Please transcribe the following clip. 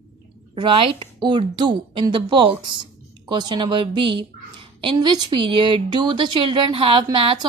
Write Urdu in the box. Question number B. In which period do the children have maths?